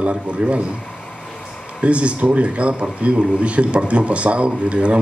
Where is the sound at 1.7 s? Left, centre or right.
Right.